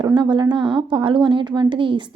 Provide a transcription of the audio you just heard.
కరుణ వలన పాలు అనేటువంటిది.